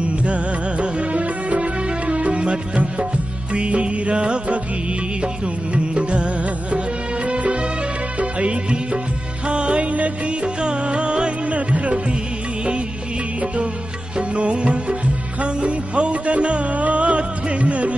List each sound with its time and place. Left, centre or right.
0.0 s music: right
5.9 s music: right
14.1 s music: right